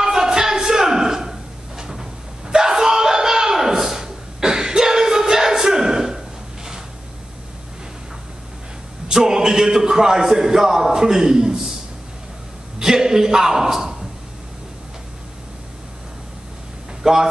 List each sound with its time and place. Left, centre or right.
0.0 s a sound: centre
1.8 s slap: centre
9.1 s a man's voice: centre
12.7 s a man's voice: right
17.0 s speech: centre